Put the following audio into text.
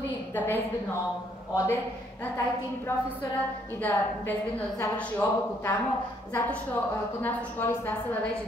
Da bezbedno ode taj tim profesora i da bezbedno završi obuku tamo, zato što kod nas u školi stasava već.